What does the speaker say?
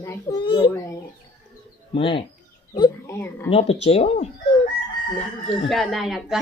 Mẹ. Nyob pem tsev.